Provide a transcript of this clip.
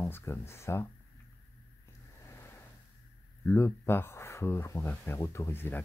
Comme ça. Le pare-feu, on va faire autoriser la